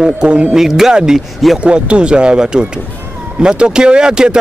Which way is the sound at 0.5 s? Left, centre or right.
Centre.